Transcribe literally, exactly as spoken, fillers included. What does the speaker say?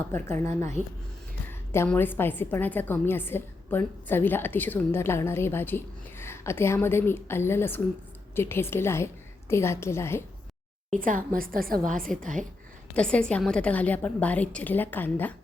वापर करणार नाही, त्यामुळे स्पायसीपणाचा कमी असेल, पण चवीला अतिशय सुंदर लागणारी ही भाजी. आता ह्यामध्ये मी आलं लसूण जे ठेचलेलं आहे ते घातलेलं आहे. याचा मस्त असा वास येत आहे. तसेच यामध्ये आता घालूया आपण बारीक चिरलेला कांदा.